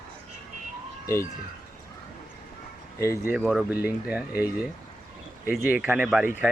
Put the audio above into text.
এই যে বড় বিল্ডিংটা, এই যে এখানে বাড়ি খায়।